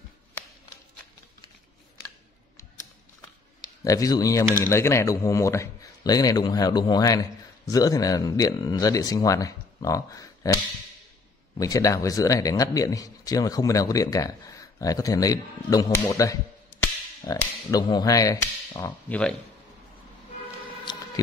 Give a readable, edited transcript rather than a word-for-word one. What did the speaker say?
Đấy, ví dụ như nhà mình lấy cái này đồng hồ 1 này, lấy cái này đồng hồ 2 này, giữa thì là điện ra điện sinh hoạt này. Đó. Đấy. Mình sẽ đào về giữa này để ngắt điện đi, chứ mà không bên nào có điện cả. Đấy, có thể lấy đồng hồ 1 đây. Đấy, đồng hồ 2 đây. Đó, như vậy. Thì